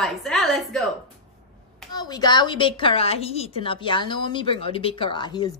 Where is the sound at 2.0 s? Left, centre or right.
Centre.